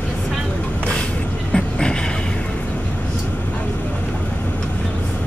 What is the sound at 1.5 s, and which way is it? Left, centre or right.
Music, centre.